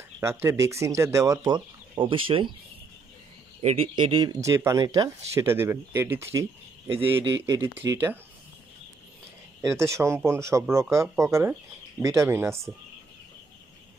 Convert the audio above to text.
রাত্রে ভ্যাকসিনটা দেওয়ার পর অবশ্যই এডি যে পানিটা সেটা দেবেন, AD3। এই যে AD3টা, এটাতে সম্পূর্ণ সব প্রকারের ভিটামিন আছে।